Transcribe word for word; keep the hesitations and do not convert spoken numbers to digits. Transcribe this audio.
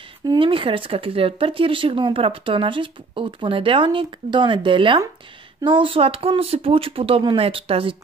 Не ми хареса как изгледа отпред и реших да го направя по този начин от понеделник до неделя. Много сладко, но се получи подобно на ето тази.